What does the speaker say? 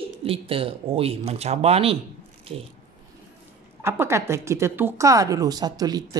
Liter. Oi, mencabar ni. Okey. Apa kata kita tukar dulu 1 liter.